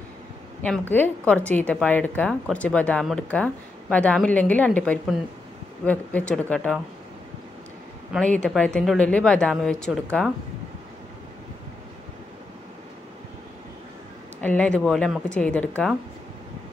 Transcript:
നമുക്ക് കുറച്ച് ഈത്തപ്പഴം എടുക്കാം, കുറച്ച് ബദാം എടുക്കാം. ബദാമില്ലെങ്കിൽ അണ്ടിപ്പരിപ്പ് വെച്ച് കൊടുക്കാം കേട്ടോ. നമ്മൾ ഈത്തപ്പഴത്തിന്റെ ഉള്ളിൽ ബദാം വെച്ച് കൊടുക്കാം. എല്ലാം ഇതുപോലെ നമുക്ക് ചെയ്തെടുക്കാം.